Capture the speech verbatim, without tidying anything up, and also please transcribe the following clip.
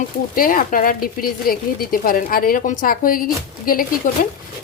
কুটে আপনারা deep fridge রেখে দিতে পারেন। আর এরকম চাক হয়ে গেলে কি করবেন?